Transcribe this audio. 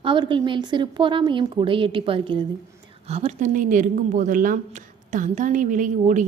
அவர்கள் மேல் சிறு பொறாமையும் கூட எட்டி பார்க்கிறது. அவர் தன்னை நெருங்கும் போதெல்லாம் தான் தானே விலகி.